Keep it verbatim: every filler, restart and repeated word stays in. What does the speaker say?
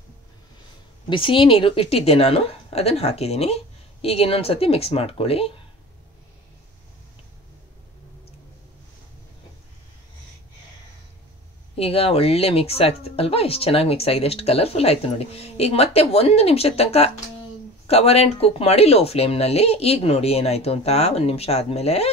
ಬಿಸಿ ನೀರು ಇಟ್ಟಿದ್ದೆ ನಾನು, ಅದನ್ನು ಹಾಕಿದ್ದೀನಿ. ಈಗ ಇನ್ನೊಂದು ಸತಿ ಮಿಕ್ಸ್ ಮಾಡ್ಕೊಳ್ಳಿ. ಈಗ ಒಳ್ಳೆ ಮಿಕ್ಸ್ ಆಗ್ತು ಅಲ್ವಾ, ಎಷ್ಟು ಚೆನ್ನಾಗಿ ಮಿಕ್ಸ್ ಆಗಿದೆ, ಎಷ್ಟು ಕಲರ್ಫುಲ್ ಆಯಿತು ನೋಡಿ. ಈಗ ಮತ್ತೆ ಒಂದು ನಿಮಿಷದ ತನಕ cover and cook ಮಾಡಿ ಲೋ ಫ್ಲೇಮ್ನಲ್ಲಿ. ಈಗ ನೋಡಿ ಏನಾಯಿತು ಅಂತ ಒಂದು ನಿಮಿಷ ಆದಮೇಲೆ.